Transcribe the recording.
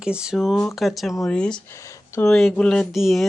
কিছু কাঁচামরিচ। তো এগুলো দিয়ে।